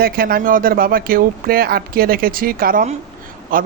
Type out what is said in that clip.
দেখেন, আমি ওদের বাবাকে উপরে আটকে রেখেছি, কারণ ওর।